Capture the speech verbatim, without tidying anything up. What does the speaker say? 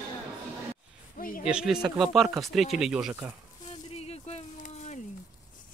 И шли с аквапарка, встретили ежика. Смотри, какой маленький.